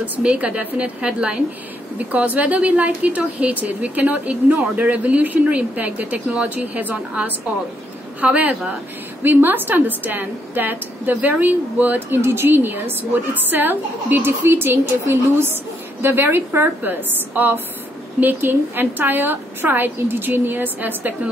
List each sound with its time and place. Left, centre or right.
0.0 s a woman's voice: right